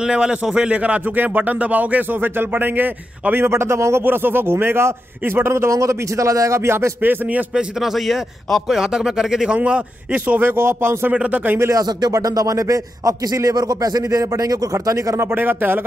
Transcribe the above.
चलने वाले सोफे लेकर आ चुके हैं। बटन दबाओगे सोफे चल पड़ेंगे। अभी मैं बटन दबाऊंगा पूरा सोफा घूमेगा। इस बटन को दबाऊंगा तो पीछे चला जाएगा। अभी यहाँ पे स्पेस नहीं है, स्पेस इतना सही है, आपको यहाँ तक मैं करके दिखाऊंगा। इस सोफे को आप 500 मीटर तक कहीं भी ले जा सकते हो बटन दबाने पे। आप किसी लेबर को पैसे नहीं देने पड़ेंगे, कोई खर्चा नहीं करना पड़ेगा। तहलका।